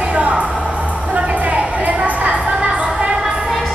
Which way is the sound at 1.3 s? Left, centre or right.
Right.